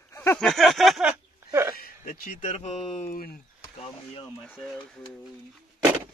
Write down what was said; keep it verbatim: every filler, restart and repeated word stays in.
The cheater phone. Call me on my cell phone.